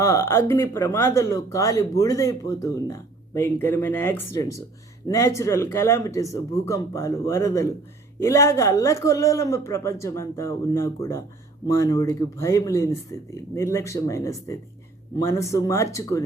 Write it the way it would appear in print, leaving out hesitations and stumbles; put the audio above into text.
అగ్ని ప్రమాదంలో కాలి బూడిదైపోతూ ఉన్నా, భయంకరమైన accidents, natural calamities, భూకంపాలు, వరదలు, ఇలాగ అల్లకొల్లోలమ్మ ప్రపంచమంతా ఉన్నా కూడా మానవుడికి భయం లేని స్థితి, నిర్లక్ష్యమైన స్థితి, మనసు మార్చుకొని.